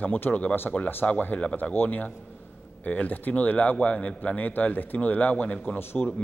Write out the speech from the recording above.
Mucho lo que pasa con las aguas en la Patagonia, el destino del agua en el planeta, el destino del agua en el Cono Sur.